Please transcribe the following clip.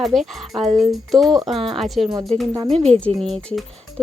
আলতো আঁচের মধ্যে কিন্তু আমি ভেজে নিয়েছি। তো।